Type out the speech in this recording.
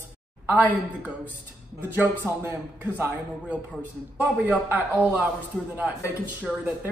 I am the ghost. The joke's on them, because I am a real person. I'll be up at all hours through the night making sure that